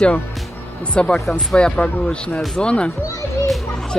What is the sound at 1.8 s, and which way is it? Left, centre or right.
Speech, left.